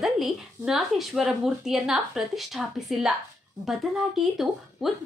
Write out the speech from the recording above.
ನಾಗೇಶ್ವರ ಮೂರ್ತಿಯನ್ನ ಪ್ರತಿಷ್ಠಾಪಿಸಿಲ್ಲ. ಬದಲಾಗಿ ಇದು ಒಂದು